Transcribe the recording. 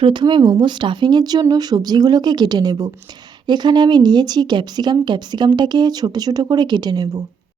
প্রথমে মোমো স্টাফিংয়ের জন্য সবজিগুলোকে কেটে নেব। এখানে আমি নিয়েছি ক্যাপসিকামটাকে ছোট ছোট করে কেটে নেব।